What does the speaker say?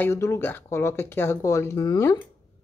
Saiu do lugar. Coloca aqui a argolinha.